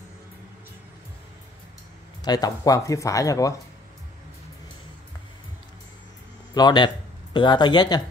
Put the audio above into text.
Đây tổng quan phía phải nha các bác. Loa đẹp từ A tới Z nha.